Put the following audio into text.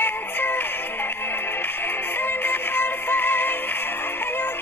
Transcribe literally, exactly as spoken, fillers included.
Two, three, feeling the butterfly. When you